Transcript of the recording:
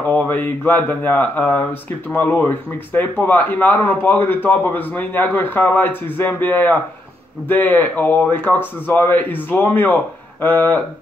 Ovaj, gledanja Skip to My Louovih mixtape-ova i naravno pogledajte obavezno i njegove highlights iz NBA-a gde je, ovaj, kako se zove, izlomio.